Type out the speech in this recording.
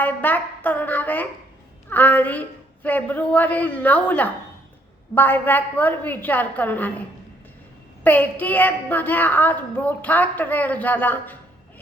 Buyback करणार आहे आणि फेब्रुवारी 9ला बायबॅकवर विचार करणार आहे. पेटीएममध्ये आज मोठा ट्रेड झाला.